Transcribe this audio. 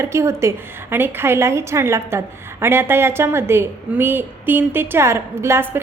होते आणि खायलाही छान लागतात. आणि आता याच्यामध्ये मी 3 ते 4 ग्लास.